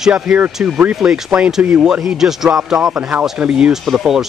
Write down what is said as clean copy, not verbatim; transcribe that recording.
Jeff here to briefly explain to you what he just dropped off and how it's going to be used for the Fuller.